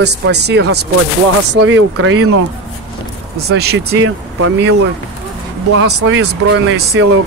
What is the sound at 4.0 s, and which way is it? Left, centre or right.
Speech, right.